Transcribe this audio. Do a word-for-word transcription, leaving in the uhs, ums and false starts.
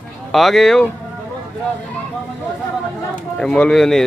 आ गए हो? मौलवी नहीं।